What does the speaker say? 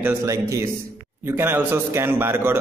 Like this. You can also scan barcode.